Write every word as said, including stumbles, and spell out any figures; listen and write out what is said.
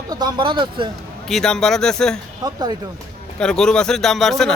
তো দাম বাড়া যাচ্ছে। কি দাম বাড়া দিয়েছে? সব তারই তো। কারণ গরু বাছুরের দাম বাড়ছে না।